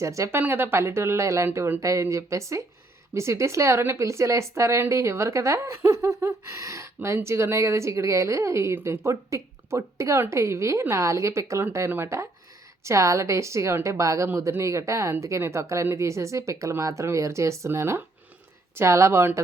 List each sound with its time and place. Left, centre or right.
0.0 s speech: right
0.3 s speech: right
1.8 s speech: right